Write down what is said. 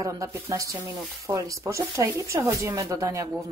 Na 15 minut w folii spożywczej i przechodzimy do dania głównego.